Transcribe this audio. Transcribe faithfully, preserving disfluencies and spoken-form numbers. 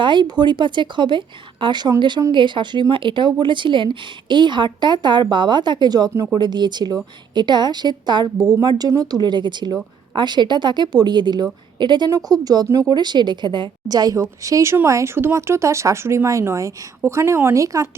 প্রায় ভরি পাঁচেক হবে। আর সঙ্গে সঙ্গে শাশুড়ি মা এটাও বলেছিলেন, এই হারটা তার বাবা তাকে যত্ন করে দিয়েছিল, এটা সে তার বৌমার জন্য তুলে রেখেছিল আর সেটা তাকে পরিয়ে দিল, এটা যেন খুব যত্ন করে সে রেখে দেয়। যাই হোক, সেই সময় শুধুমাত্র তার শাশুড়ি মাই নয়, ওখানে অনেক আত্মীয়।